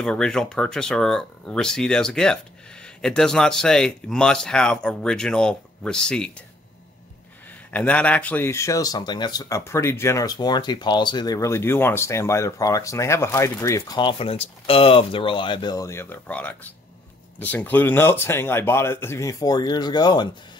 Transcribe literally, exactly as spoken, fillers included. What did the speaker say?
Original purchase or receipt as a gift. It does not say must have original receipt. And that actually shows something. That's a pretty generous warranty policy. They really do want to stand by their products, and they have a high degree of confidence of the reliability of their products. Just include a note saying I bought it four years ago and